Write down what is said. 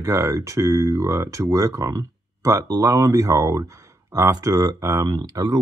Go to work on, but lo and behold, after a little